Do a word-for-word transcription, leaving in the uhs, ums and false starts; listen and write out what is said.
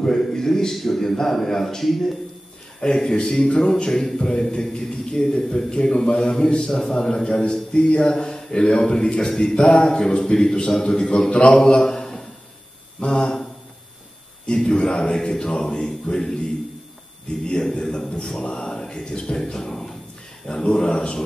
Il rischio di andare al cine è che si incrocia il prete che ti chiede perché non vai a messa a fare la carestia e le opere di castità, che lo Spirito Santo ti controlla, ma il più grave è che trovi quelli di via della Bufolara che ti aspettano. E allora sono